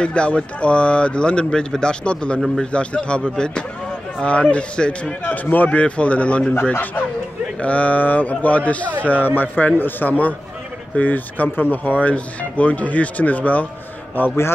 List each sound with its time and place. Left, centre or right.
0.0 s speech: left
5.2 s speech: left
7.6 s speech: left
14.2 s speech: left